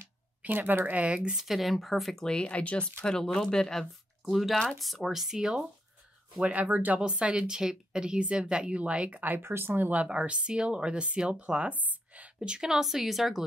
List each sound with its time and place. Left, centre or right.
0.4 s speech: right
0.9 s speech: right
1.3 s speech: centre
2.4 s speech: left
3.1 s speech: centre
4.2 s speech: centre
6.4 s speech: right
7.0 s speech: centre
9.4 s speech: right
10.0 s speech: right
12.4 s speech: centre